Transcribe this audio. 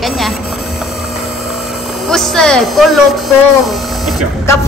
Cả nhà. Cuse Coloco. Cà.